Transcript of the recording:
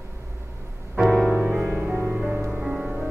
(no speech)